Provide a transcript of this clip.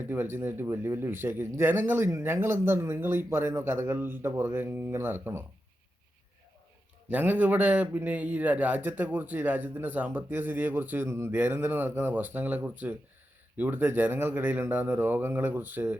വലിച്ചു നീട്ടി വലിയ വലിയ വിഷയമാക്കി ജനങ്ങൾ, ഞങ്ങളെന്താണ് നിങ്ങൾ ഈ പറയുന്ന കഥകളുടെ പുറകെ ഇങ്ങനെ നടക്കണോ? ഞങ്ങൾക്കിവിടെ പിന്നെ ഈ രാജ്യത്തെക്കുറിച്ച്, രാജ്യത്തിന്റെ സാമ്പത്തിക സ്ഥിതിയെക്കുറിച്ച്, ദൈനംദിനം നടക്കുന്ന പ്രശ്നങ്ങളെക്കുറിച്ച്, ഇവിടുത്തെ ജനങ്ങൾക്കിടയിലുണ്ടാകുന്ന രോഗങ്ങളെക്കുറിച്ച്.